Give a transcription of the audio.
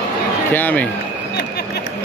Cammy.